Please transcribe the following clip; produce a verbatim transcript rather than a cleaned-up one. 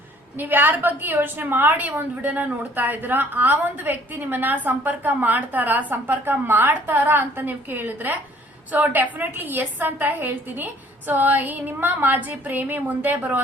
ನೀವ್ ಯಾರ ಬಗ್ಗೆ ಯೋಚನೆ ಮಾಡಿ ಒಂದು ವಿಡಿಯೋನ ನೋಡ್ತಾ ಇದ್ದೀರಾ, ಆ ಒಂದು ವ್ಯಕ್ತಿ ನಿಮ್ಮನ್ನ ಸಂಪರ್ಕ ಮಾಡ್ತಾರಾ, ಸಂಪರ್ಕ ಮಾಡ್ತಾರಾ ಅಂತ ನೀವು ಕೇಳಿದ್ರೆ, so definitely S ಅಂತ ಹೇಳ್ತೀನಿ. ಸೊ ಈ ನಿಮ್ಮ ಮಾಜಿ ಪ್ರೇಮಿ ಮುಂದೆ ಬರುವ.